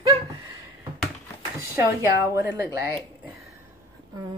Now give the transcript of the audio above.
Show y'all what it looked like.